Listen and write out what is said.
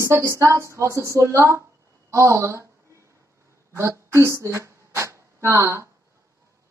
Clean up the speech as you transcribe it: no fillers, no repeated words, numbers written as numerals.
किसका किसका? 616 और 32 का।